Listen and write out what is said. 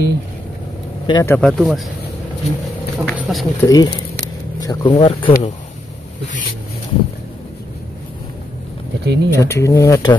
Ini ada batu, Mas. Mas ngideki jagung warga loh. Jadi ini ya. Jadi ini ada.